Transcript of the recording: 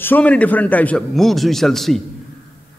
So many different types of moods we shall see.